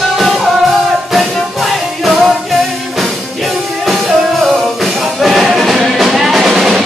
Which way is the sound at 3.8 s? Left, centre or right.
Centre.